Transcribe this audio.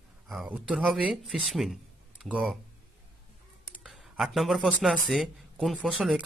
উত্তর হবে ফিশমিল, গ। 8 নম্বর প্রশ্ন আছে, কোন ফসলে